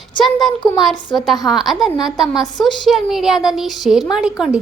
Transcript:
ಚಂದನ್ ಕುಮಾರ್ ಸ್ವತಃ ಅದನ್ನ ತಮ್ಮ ಸೋಷಿಯಲ್ ಮೀಡಿಯಾದಲ್ಲಿ ಶೇರ್ ಮಾಡಿಕೊಂಡಿದ್ದಾರೆ.